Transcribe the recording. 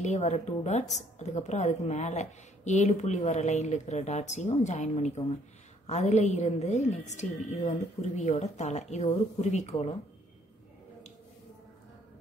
வர 2 டாட்ஸ், அதுக்கப்புறம் அதுக்கு மேலே 7 புள்ளி வர லைனில் இருக்கிற டாட்ஸையும் ஜாயின் பண்ணிக்கோங்க. அதில் இருந்து நெக்ஸ்ட்டு இது வந்து குருவியோட தலை. இது ஒரு குருவி கோலம்.